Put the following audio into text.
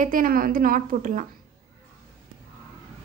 சேர்த்தே நம்ம வந்து நாட் போட்டுடலாம்.